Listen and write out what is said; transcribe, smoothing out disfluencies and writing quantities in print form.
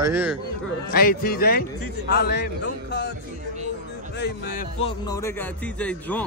Right here. Hey, TJ. TJ, holla at me. Don't call TJ over this. Hey, man, fuck no, they got TJ drunk.